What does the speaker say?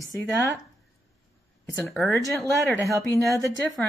See that? It's an urgent letter to help you know the difference.